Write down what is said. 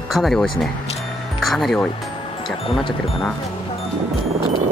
かなり多いですね。かなり多い。逆光になっちゃってるかな。